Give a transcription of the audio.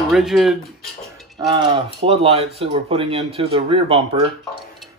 Rigid floodlights that we're putting into the rear bumper.